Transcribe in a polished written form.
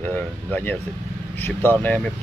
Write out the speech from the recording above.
nga njerëzit. Shqiptar ne jemi.